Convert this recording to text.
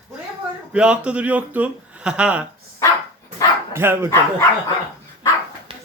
Bir haftadır yoktum. Gel bakalım.